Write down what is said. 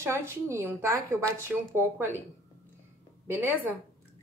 Chantilly, tá? Que eu bati um pouco ali. Beleza?